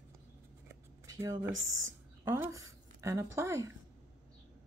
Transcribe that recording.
Peel this off and apply.